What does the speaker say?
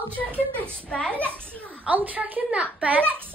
I'll check in this bed. Alexia. I'll check in that bed. Alexia.